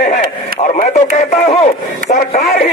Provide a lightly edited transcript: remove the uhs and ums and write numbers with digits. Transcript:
हैं। और मैं तो कहता हूं सरकार ही।